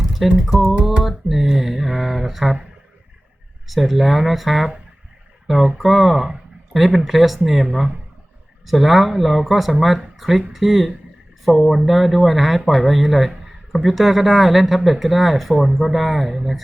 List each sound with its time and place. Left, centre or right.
0.4 s speech: centre
3.7 s speech: centre